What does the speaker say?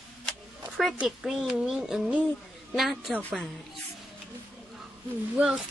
Cricket green meat and new nacho fries. Well.